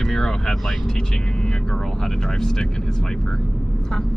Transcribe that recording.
DeMiro had like teaching a girl how to drive stick in his Viper. Huh.